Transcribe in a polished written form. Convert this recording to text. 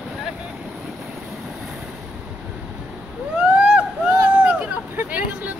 Make it all perfect. Make them look.